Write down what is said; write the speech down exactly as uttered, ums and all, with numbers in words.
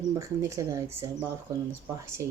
Bakın ne kadar güzel balkonumuz, bahçe.